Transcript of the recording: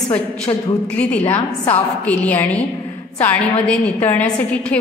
स्वच्छ धुतली, तिला साफ केली आणि चाळणीमध्ये नितळण्यासाठी ठेवली.